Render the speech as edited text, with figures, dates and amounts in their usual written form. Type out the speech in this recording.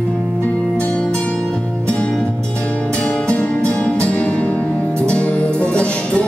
Dort, wo der